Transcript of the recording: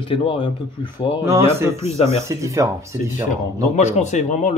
Le thé noir est un peu plus fort, Non, il y a un peu plus d'amertume. C'est différent, c'est différent. Donc moi je conseille vraiment.